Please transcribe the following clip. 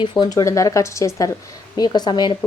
Phone చూడడం ద్వారా ఖర్చు చేస్తారు. మీ యొక్క సమయాన్ని.